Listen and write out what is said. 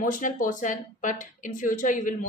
Emotional person, but in future you will